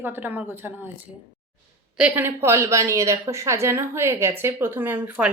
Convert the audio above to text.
কতটা আমার গোছানো হয়েছে। তো এখানে ফল বানিয়ে দেখো সাজানো হয়ে গেছে। প্রথমে আমি ফল।